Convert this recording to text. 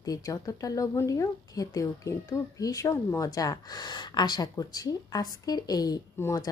যতটা লোভনীয়, খেতেও কিন্তু ভীষণ মজা। আশা করছি আজকের এই মজা।